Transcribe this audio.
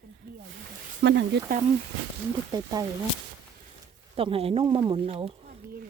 มันหังอยู่ต่ำมันอยู่ใต้ๆนะ ต้องให้ไอ้น้องมาหมุนเอา พอดี